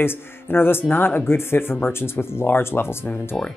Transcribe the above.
and are thus not a good fit for merchants with large levels of inventory.